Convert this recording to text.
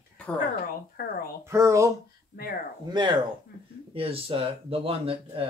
Pearl. Pearl. Pearl Merrill. Merrill is the one that